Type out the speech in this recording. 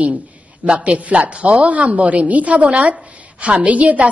و غفلت‌ها همواره می‌تواند همه.